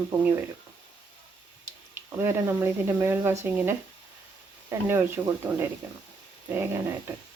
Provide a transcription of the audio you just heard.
പൊങ്ങി വരും. അതുവരെ നമ്മളിതിന്റെ മേൽവശം ഇങ്ങനെ എണ്ണ ഒഴിച്ച് കൊടുത്തുകൊണ്ടിരിക്കണം വേകാനായിട്ട്.